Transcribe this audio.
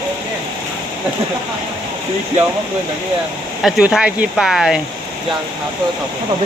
สีเขียวเมื่อคืนจากพี่แอน อาจูทายคลิปไป ยังครับโทรศัพท์ผม